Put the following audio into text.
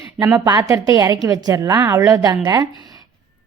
நம்ம பாத்திரத்தை இறக்கி வச்சிடலாம். அவ்வளோதாங்க.